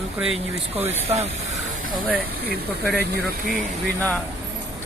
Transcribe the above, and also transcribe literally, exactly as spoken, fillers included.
В Україні військовий стан, але і в попередні роки війна.